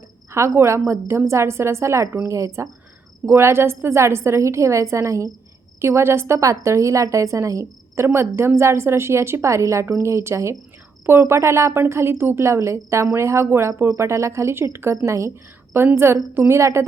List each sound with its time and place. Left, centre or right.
0.3 s a woman's voice: right